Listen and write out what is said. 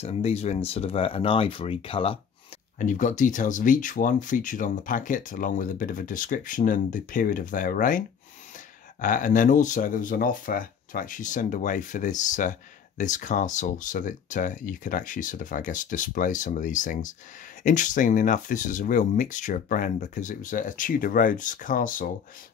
And these are in sort of an ivory colour. And you've got details of each one featured on the packet, along with a bit of a description and the period of their reign. And then also there was an offer to actually send away for this castle so that you could actually sort of, I guess, display some of these things. Interestingly enough, this is a real mixture of brand because it was a Tudor Rhodes castle.